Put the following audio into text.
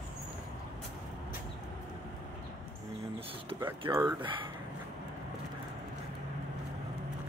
And this is the backyard.